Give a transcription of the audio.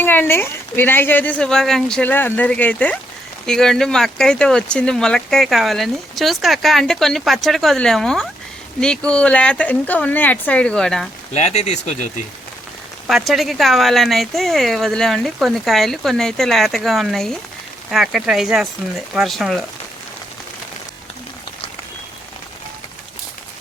అండి, వినాయక చవితి శుభాకాంక్షలు అందరికైతే. ఇగోండి మా అక్క అయితే వచ్చింది ములక్కాయ కావాలని. చూసుకో అక్క, అంటే కొన్ని పచ్చడికి వదిలేము నీకు, లేత ఇంకా ఉన్నాయి అటు సైడ్ కూడా. లేతే తీసుకో జ్యోతి. పచ్చడికి కావాలని అయితే వదిలేమండి కొన్ని కాయలు, కొన్ని అయితే లేతగా ఉన్నాయి. అక్క ట్రై చేస్తుంది వర్షంలో.